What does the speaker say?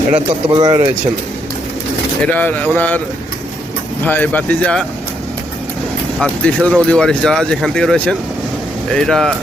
এটা তত্ত্বাবধানে রয়েছেন। এটা ওনার ভাই বাতিজা, আত্মীয় স্বজন, অলি ওয়ারিশ যারা যেখান থেকে রয়েছেন, এটা।